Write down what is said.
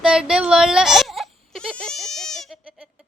തന്നെ.